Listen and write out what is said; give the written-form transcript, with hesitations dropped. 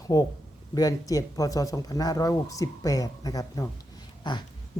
6 เดือน 7 พศ 2568 นะครับเนาะอ่ะ